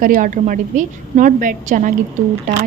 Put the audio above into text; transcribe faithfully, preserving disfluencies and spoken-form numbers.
ಕರಿ order ಮಾಡಿದ್ವಿ. Not bad, ಚೆನ್ನಾಗಿತ್ತು ಊಟ.